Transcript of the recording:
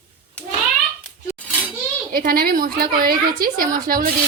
এখানে আমি মশলা করে রেখেছি, সেই মশলাগুলো দিয়ে।